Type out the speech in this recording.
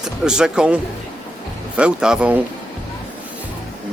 Rzeką Wełtawą.